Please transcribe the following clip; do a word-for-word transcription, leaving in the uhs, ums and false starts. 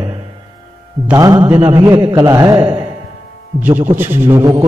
दान देना भी एक कला है जो कुछ लोगों को।